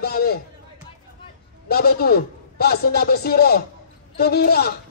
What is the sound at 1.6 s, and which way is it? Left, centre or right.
A man's voice, left.